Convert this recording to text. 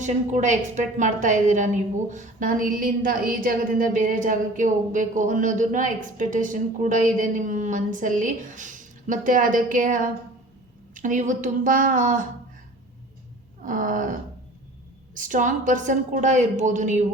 ಕೂಡ ಎಕ್ಸ್ಪೆಕ್ಟ್ ಮಾಡ್ತಾ ಇದ್ದೀರಾ ನೀವು. ನಾನು ಇಲ್ಲಿಂದ, ಈ ಜಾಗದಿಂದ ಬೇರೆ ಜಾಗಕ್ಕೆ ಹೋಗಬೇಕು ಅನ್ನೋದನ್ನ ಎಕ್ಸ್ಪೆಕ್ಟೇಷನ್ ಕೂಡ ಇದೆ ನಿಮ್ಮ ಮನಸ್ಸಲ್ಲಿ. ಮತ್ತು ಅದಕ್ಕೆ ನೀವು ತುಂಬ ಸ್ಟ್ರಾಂಗ್ ಪರ್ಸನ್ ಕೂಡ ಇರ್ಬೋದು ನೀವು.